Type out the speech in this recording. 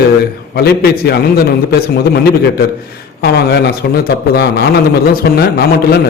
வலைபேச்சு அனந்தன் வந்து பேசும்போது மன்னிப்பு கேட்டார். ஆமாங்க, நான் சொன்னது தப்பு தான், நானும் அந்த மாதிரி தான் சொன்னேன், நான் மட்டும் இல்லை.